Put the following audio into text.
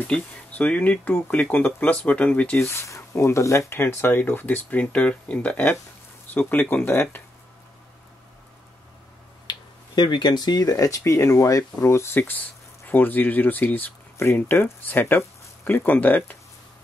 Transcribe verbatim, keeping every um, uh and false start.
So you need to click on the plus button, which is on the left hand side of this printer in the app. So click on that. Here we can see the H P Envy Pro six four zero zero series printer setup. Click on that.